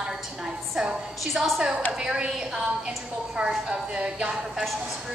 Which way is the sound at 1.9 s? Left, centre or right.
Centre.